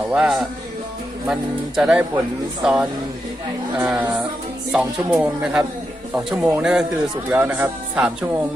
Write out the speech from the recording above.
ว่า มันจะได้ผลตอน2 ชั่วโมงนะครับ2 ชั่วโมงนี่ก็คือสุกแล้วนะครับ3 ชั่วโมง